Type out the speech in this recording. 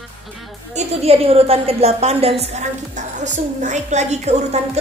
Itu dia di urutan ke-8 dan sekarang kita langsung naik lagi ke urutan.